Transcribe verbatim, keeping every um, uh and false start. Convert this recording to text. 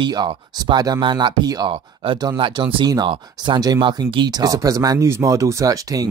Spider-Man like Peter, a Don like John Cena, Sanjay, Mark and Geeta. It's a present man news model search team.